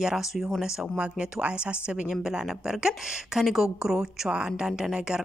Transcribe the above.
የራሱ የሆነ ሰው ማግኘቱ አያሳስብኝም ብላ ነበር። ግን ከንግግሮቿ አንዳንድ ነገር